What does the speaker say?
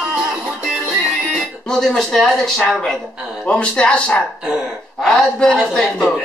نوضي مشطي هذاك الشعر بعدا. ومشطي على الشعر. عاد باني في تيك توك.